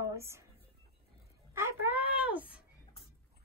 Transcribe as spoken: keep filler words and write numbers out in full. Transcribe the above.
Eyebrows!